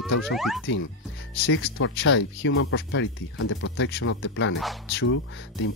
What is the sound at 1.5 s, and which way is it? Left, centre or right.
Speech, left.